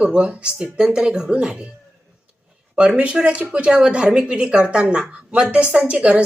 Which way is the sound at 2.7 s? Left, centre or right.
Centre.